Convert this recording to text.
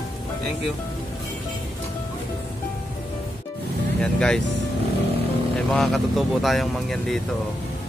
Thank you. Yan guys. May mga katutubo tayong mangyan dito. Oh.